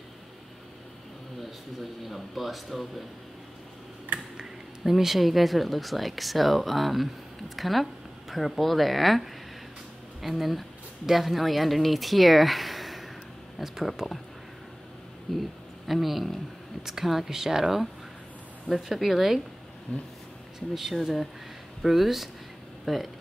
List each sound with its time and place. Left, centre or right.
2.0 s speech: centre
4.4 s speech: centre
15.3 s speech: centre
15.9 s speech: centre
20.5 s speech: centre